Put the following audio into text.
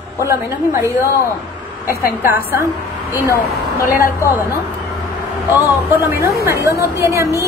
Por lo menos mi marido está en casa y no le da el codo, ¿no? O por lo menos mi marido no tiene amigos.